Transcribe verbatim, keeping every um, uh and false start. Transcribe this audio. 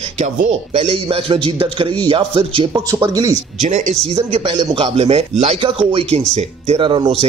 क्या वो पहले ही मैच में जीत दर्ज करेगी या फिर चेपक सुपर गिलीज, जिन्हें इस सीजन के पहले मुकाबले में लाइका कोवई किंग्स से तेरह रनों से।